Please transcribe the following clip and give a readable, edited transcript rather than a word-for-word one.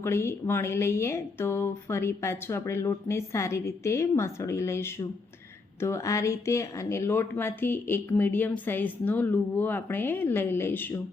ઢોકળી વણી લઈએ. તો ફરી પાછું આપણે લોટને સારી રીતે મસળી લઈશું. તો આ રીતે, અને લોટમાંથી એક મીડિયમ સાઇઝનો લુવો આપણે લઈ લઈશું.